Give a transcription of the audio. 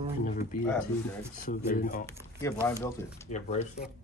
I never beat it, dude. It's so good. Yeah, Brian built it. Yeah, Brave stuff?